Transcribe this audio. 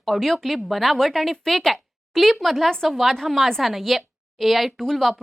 Audio clip बनावट आणि fake आहे. क्लिपमधला संवाद हा माझा नाहीये. AI tool वापरून.